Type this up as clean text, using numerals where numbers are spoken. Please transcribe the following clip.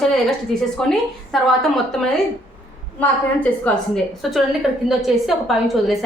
ఎగస్ట్ తీసేసుకొని తర్వాత మొత్తం అనేది మార్కింగ్ చేసుకోవాల్సిందే. సో చూడండి, ఇక్కడ కింద వచ్చేసి ఒక 5 ఇంచ్ వదిలేసాను.